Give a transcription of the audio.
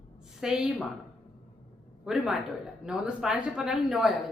Same ആണ്, ഒരു മാറ്റമില്ല. നോ എന്ന് സ്പാനിഷിൽ പറഞ്ഞാൽ നോയാണ്.